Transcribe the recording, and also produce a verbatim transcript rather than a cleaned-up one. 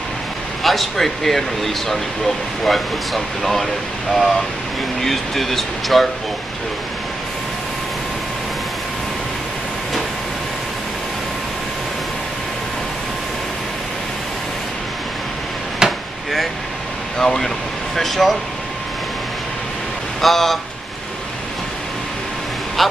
I spray pan release on the grill before I put something on it. Uh, you can use do this with charcoal too. Okay, now we're gonna put the fish on. Uh, I